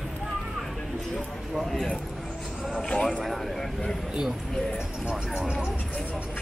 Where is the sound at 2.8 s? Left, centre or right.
Centre.